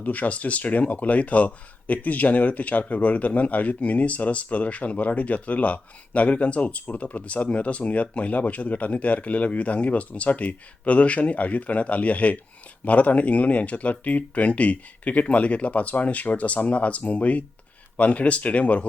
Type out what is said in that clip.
Bahadur Shastri stadium, Akola इथं 31 जानेवारी ते 4 February दरम्यान आयोजित मिनी सरस प्रदर्शन वऱ्हाडी जत्रेला नागरिकांचा उत्स्फूर्त प्रतिसाद मिळत असून यात महिला बचत गटांनी तयार केलेल्या विविधांगी वस्तूंसाठी प्रदर्शनी आयोजित करण्यात आली आहे. भारत आणि इंग्लंड यांच्यातला T20 cricket मालिकेतला पाचवा आणि शेवटचा सामना आज मुंबईत वानखेडे स्टेडियमवर.